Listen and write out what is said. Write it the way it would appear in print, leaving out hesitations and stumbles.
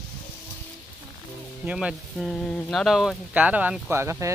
Nhưng mà nó đâu, cá đâu ăn quả cà phê.